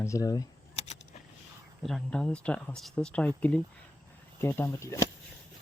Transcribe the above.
മനസ്സിലാവേ? രണ്ടാമത് ഫസ്റ്റത്തെ സ്ട്രൈക്കിൽ കയറ്റാൻ പറ്റിയില്ല.